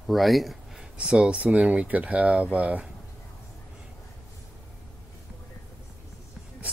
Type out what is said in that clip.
Right? So then we could have a